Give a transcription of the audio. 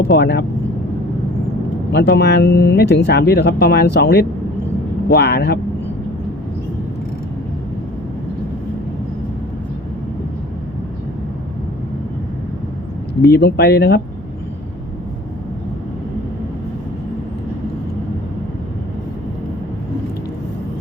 พอนะครับ มันประมาณไม่ถึง3ลิตรหรอกครับ ประมาณ2ลิตร กว่านะครับ บีบลงไปเลยนะครับ